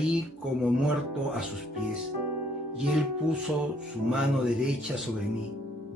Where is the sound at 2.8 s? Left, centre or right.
Centre.